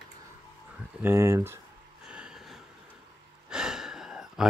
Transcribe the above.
And I